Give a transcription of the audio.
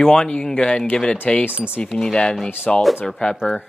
You want, you can go ahead and give it a taste and see if you need to add any salt or pepper.